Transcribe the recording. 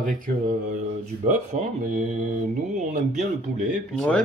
Avec du bœuf, hein, mais nous on aime bien le poulet. Puis Ouais,